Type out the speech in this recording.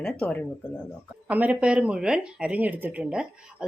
തോരൻ വെക്കുന്നത് നോക്കാം. അമരപ്പയർ മുഴുവൻ അരിഞ്ഞെടുത്തിട്ടുണ്ട്. അത്.